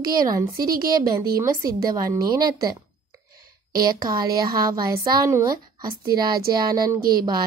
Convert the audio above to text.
රන්සිරිගෙය බැඳීම සිද්ධ වන්නේ නැත. එය කාලය හා වයස අනුව හස්තිරාජයාණන්ගේ.